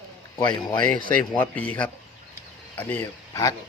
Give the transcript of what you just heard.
ก้อยหอยใส่หัวปีครับ อันนี้ผัก